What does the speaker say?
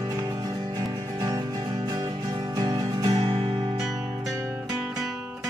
(no speech)